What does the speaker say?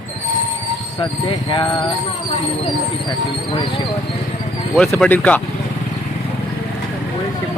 सध्या ह्या निवडणुकीसाठी वळसे. वळसे पाटील का? वळसे.